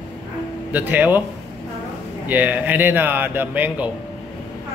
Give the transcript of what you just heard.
The taro? Yeah, and then the mango.